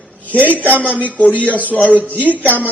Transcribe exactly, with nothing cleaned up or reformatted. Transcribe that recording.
সেই কাম আমি কৰি আছো আৰু যি কাম।